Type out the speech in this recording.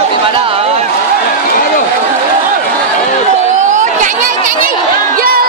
បាត់ហើយ អូចាញ់ហើយចាញ់ហើយ។